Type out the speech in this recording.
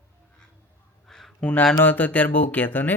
હું નાનો હતો ત્યારે બહુ કહેતો ને.